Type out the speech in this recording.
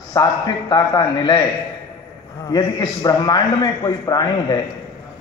सात्विकता का निलय यदि इस ब्रह्मांड में कोई प्राणी है।